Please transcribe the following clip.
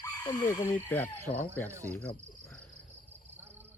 ก็เลขก็มี82 84ครับ